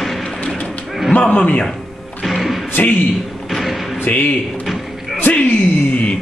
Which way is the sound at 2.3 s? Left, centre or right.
Centre.